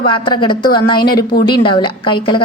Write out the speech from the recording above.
പാത്രമൊക്കെ എടുത്ത് വന്നാൽ അതിനൊരു പൊടി ഉണ്ടാവില്ല. കൈക്കല.